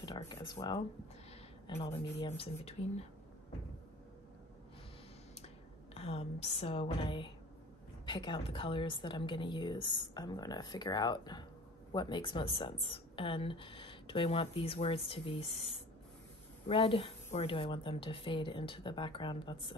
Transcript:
To dark as well, and all the mediums in between. So when I pick out the colors that I'm going to use, I'm going to figure out what makes most sense. And do I want these words to be red, or do I want them to fade into the background? That's